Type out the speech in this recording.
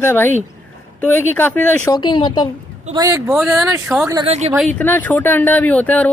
है भाई। तो एक ही काफ़ी ज़्यादा शॉकिंग, मतलब तो भाई एक बहुत ज़्यादा ना शौक लगा कि भाई इतना छोटा अंडा भी होता है और।